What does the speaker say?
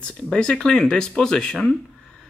It's basically in this position.